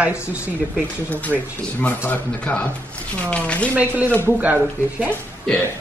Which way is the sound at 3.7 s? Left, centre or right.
Centre.